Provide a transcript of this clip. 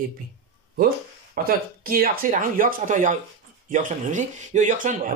हो अथवा के यक्सै राखौँ, यक्स अथवा यक्स वान भनेपछि यो यक्स वान भयो।